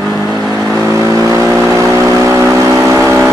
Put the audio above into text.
(no speech)